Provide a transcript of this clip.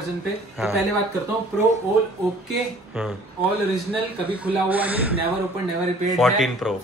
पे। तो पहले बात करता हूँ pro all okay, all original, कभी खुला हुआ नहीं, never open never repaired. 14 Pro.